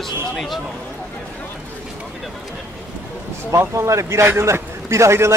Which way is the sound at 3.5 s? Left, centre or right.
Right.